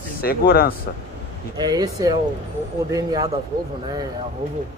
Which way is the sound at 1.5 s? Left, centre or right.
Centre.